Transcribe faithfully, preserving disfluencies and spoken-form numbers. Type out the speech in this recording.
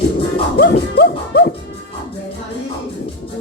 내 나이.